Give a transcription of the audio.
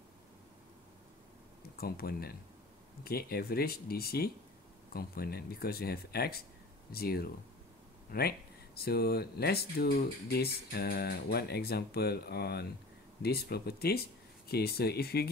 Component. Okay, average DC component, because we have x 0, right? So let's do this one example on these properties. Okay, so if you